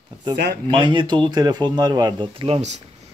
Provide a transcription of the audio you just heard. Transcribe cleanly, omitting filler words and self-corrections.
Hatta manyetolu telefonlar vardı, hatırlar mısın?